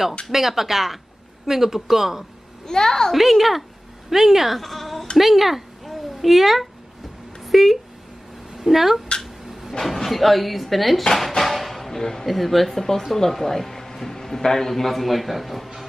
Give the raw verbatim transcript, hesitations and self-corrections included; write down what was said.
Venga pa acá. Venga pa acá. No. Venga. Venga. Venga. Yeah? See? No? Oh, you use spinach? Yeah. This is what it's supposed to look like. The bag looks nothing like that though.